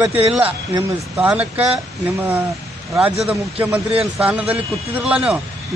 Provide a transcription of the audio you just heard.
ಇಲ್ಲ ನಿಮ್ಮ ಸ್ಥಾನಕ್ಕೆ, ನಿಮ್ಮ ರಾಜ್ಯದ ಮುಖ್ಯಮಂತ್ರಿ ಏನು ಸ್ಥಾನದಲ್ಲಿ ಕೂತಿದ್ರಲ್ಲ ನೀವು.